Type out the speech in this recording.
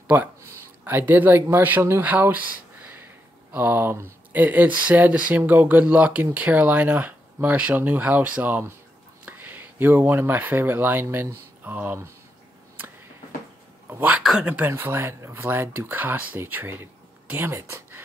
But I did like Marshall Newhouse. It's sad to see him go. Good luck in Carolina, Marshall Newhouse. You were one of my favorite linemen. Why couldn't have been Vlad Ducasse traded? Damn it.